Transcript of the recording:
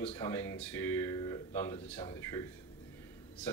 Was coming to London to tell me the truth. So.